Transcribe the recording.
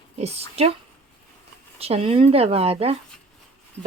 ಎಷ್ಟು ಚಂದವಾದ.